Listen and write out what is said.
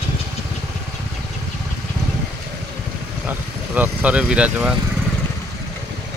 ରଥରେ ବିରାଜମାନ।